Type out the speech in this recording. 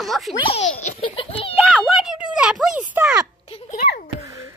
Wait! Yeah, why'd you do that? Please stop.